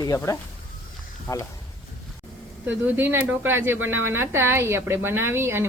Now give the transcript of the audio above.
આપણે હાલો. તો દૂધીના ઢોકળા જે બનાવવાના હતા એ આપણે બનાવી અને.